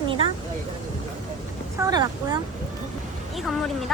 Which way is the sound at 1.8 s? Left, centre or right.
Centre.